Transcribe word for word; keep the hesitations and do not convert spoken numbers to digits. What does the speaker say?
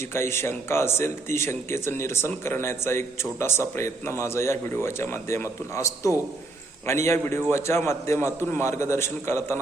काही शंका असेल, ती शंकेचं निरसन करण्याचा एक छोटासा प्रयत्न माझा या व्हिडिओच्या माध्यमातून असतो. आणि या व्हिडिओच्या माध्यमातून मार्गदर्शन करताना.